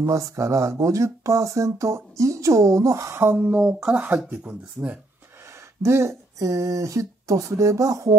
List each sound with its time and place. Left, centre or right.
0.0 s speech: right
3.5 s speech: centre
5.8 s speech: right